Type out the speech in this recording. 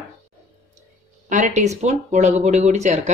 1/2 teaspoon മുളക് പൊടി കൂടി ചേർക്കാം.